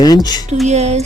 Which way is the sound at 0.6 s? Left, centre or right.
Right.